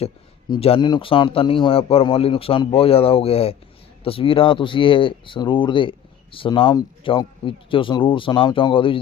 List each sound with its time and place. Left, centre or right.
0.5 s a man's voice: left